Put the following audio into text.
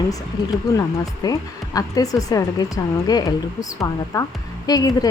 Friends, ಎಲ್ರಿಗೂ ನಮಸ್ತೆ. ಅತ್ತೆ ಸೊಸೆ ಅಡುಗೆ ಚಾನಲ್ಗೆ ಎಲ್ರಿಗೂ ಸ್ವಾಗತ. ಹೇಗಿದ್ರೆ?